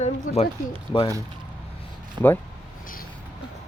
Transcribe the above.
বয় বয়, আমি বয়।